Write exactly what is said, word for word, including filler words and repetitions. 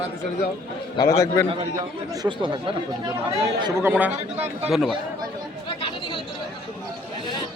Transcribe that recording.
ভালো থাকবেন, সুস্থ থাকবেন। আপনাদের জন্য শুভকামনা, ধন্যবাদ।